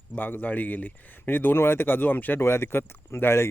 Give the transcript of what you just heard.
बाग जाळली गेली. म्हणजे दोन वेळा ते काजू आमच्या डोळ्यादेखत जाळले.